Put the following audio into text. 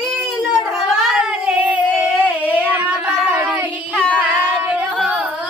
लोढ़वा ले अम्मा बाड़ी खार हो।